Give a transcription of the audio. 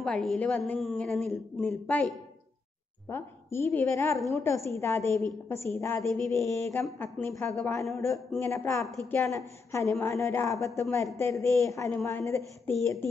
വഴിയിൽ വന്ന് ഇങ്ങനെ നിൽപ്പായി. അപ്പോൾ ഈ വിവരം അറിഞ്ഞു കേട്ടോ സീതാദേവി. അപ്പോൾ സീതാദേവി വേഗം അഗ്നി ഭഗവാനോട് ഇങ്ങനെ പ്രാർത്ഥിക്കുകയാണ്, ഹനുമാനൊരാപത്തും വരുത്തരുതേ, ഹനുമാന് തീ.